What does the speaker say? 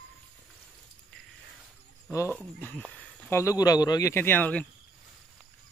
Ó, fol de gura gura ói giyé, kéti anor gin.